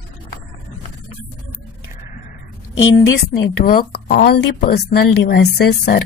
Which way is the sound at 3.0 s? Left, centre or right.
Left.